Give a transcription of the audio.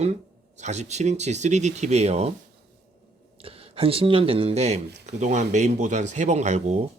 47인치 3D TV예요. 한 10년 됐는데 그동안 메인보드 한 3번 갈고.